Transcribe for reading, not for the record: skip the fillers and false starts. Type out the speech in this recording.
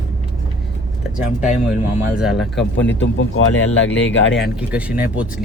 तर जाम टाईम होईल मामाला झाला. कंपनीतून पण कॉल यायला लागले, गाडी आणखी कशी नाही पोचली.